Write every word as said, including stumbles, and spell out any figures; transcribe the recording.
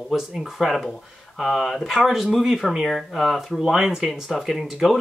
Was incredible. Uh, the Power Rangers movie premiere uh, through Lionsgate and stuff, getting to go